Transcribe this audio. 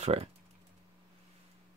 Through.